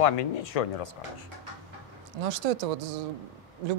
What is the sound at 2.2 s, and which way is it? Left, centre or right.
Speech, right.